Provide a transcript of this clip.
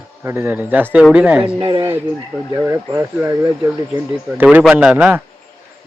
थोडी थोडी, जास्त एवढी नाही. पडणार आहे अजून, पण जेवढा पाऊस लागला तेवढी थंडी पडणार. तेवढी पडणार ना.